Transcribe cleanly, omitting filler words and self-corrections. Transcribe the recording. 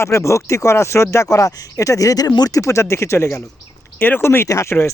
তারপরে ভক্তি করা, শ্রদ্ধা করা, এটা ধীরে ধীরে মূর্তি পূজার দিকে চলে গেল। এরকমই ইতিহাস রয়েছে।